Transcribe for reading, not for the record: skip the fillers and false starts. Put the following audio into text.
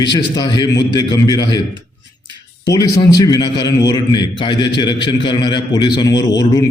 विशेषतः हे मुद्दे गंभीर आहेत. पोलिसांशी विनाकारण ओरडणे, कायद्याचे रक्षण करणाऱ्या पोलिसांवर ओरडून.